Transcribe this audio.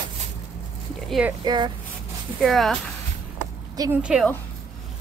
You're digging too.